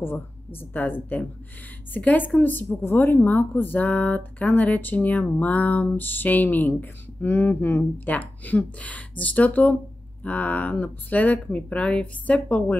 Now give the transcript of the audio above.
За тази тема. Сега искам да си поговорим малко за така наречения mom shaming. Да. Защото напоследък ми прави все по-голям